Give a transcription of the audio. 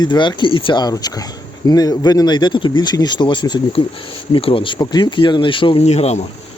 Дверки і ця арочка. Ви не знайдете тут більше, ніж 180 мікрон. Шпаклівки я не знайшов ні грама.